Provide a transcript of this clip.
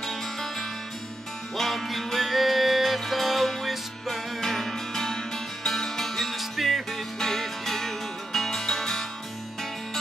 Walking with a whisper in the spirit with you.